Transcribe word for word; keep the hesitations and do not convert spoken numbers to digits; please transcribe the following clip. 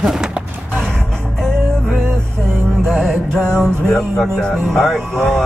Everything that drowns me. Yep, fuck that. All right, well.